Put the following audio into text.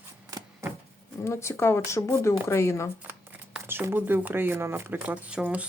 Ну, цікаво, чи буде Україна? Чи буде Україна, наприклад, в цьому.